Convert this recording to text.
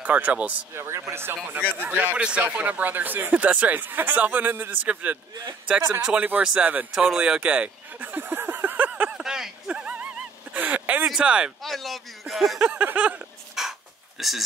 Car troubles. Yeah, we're gonna put his cell phone number. We're gonna put his cell phone number on there soon. That's right. Cell phone in the description. Text him 24/7. Totally okay. Thanks. Anytime. I love you guys. This is